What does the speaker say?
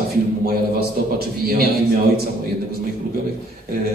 Filmu Moja lewa stopa, czy W imię Ojca, jednego z moich ulubionych.